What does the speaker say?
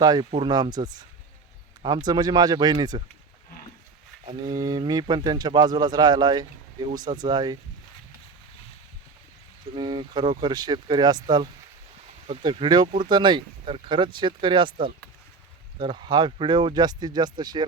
आहे पूर्ण आमचंच, आमचं म्हणजे माझ्या बहिणीचं, आणि मी पण त्यांच्या बाजूलाच राहायला आहे. हे ऊसाचं आहे. तुम्ही खरोखर शेतकरी असताल, फक्त व्हिडिओ पुरतं नाही तर खरंच शेतकरी असताल तर हा व्हिडिओ जास्तीत जास्त शेअर.